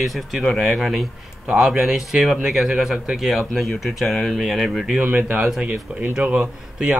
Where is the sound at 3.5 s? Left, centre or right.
Centre.